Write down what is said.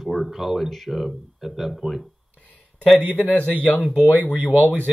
For college at that point. Ted, even as a young boy, were you always